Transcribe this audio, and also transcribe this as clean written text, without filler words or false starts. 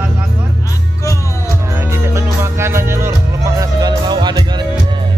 Nah, kita menu makanannya, Lur. Lemaknya segala lauk ada gale.